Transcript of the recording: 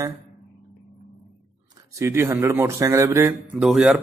CT 100 motor cycle ہے ویرے، 2000۔